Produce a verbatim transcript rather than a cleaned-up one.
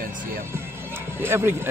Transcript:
See him? Every.